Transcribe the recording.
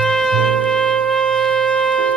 (no speech)